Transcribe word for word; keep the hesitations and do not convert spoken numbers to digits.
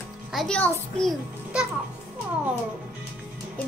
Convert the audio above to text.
Hadi Asmi.